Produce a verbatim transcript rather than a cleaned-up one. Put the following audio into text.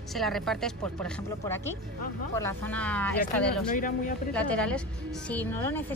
Se la repartes, pues, por ejemplo, por aquí, Ajá. por la zona esta de ¿Y aquí no, los no irá muy apretado? Laterales. Si no lo necesitas.